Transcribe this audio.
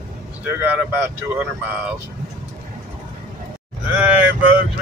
Still got about 200 miles. Hey folks,